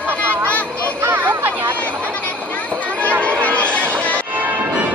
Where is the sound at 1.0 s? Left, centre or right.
Right.